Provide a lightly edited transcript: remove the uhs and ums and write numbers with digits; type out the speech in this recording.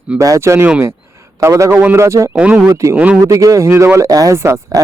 বেচা নিয়মে। তারপর দেখো বন্ধুরা আছে অনুভূতি, অনুভূতিকে হিন্দিতে বলে এহসাস।